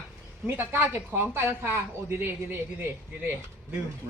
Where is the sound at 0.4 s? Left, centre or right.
Right.